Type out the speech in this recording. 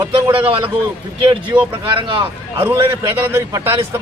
మొత్తం కూడా వాళ్ళకు 58 జీవో ప్రకారంగా అర్హులైన పేదలందరికీ పట్టాలు ఇస్తాం.